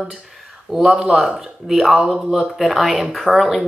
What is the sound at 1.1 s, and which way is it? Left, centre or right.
Speech, centre.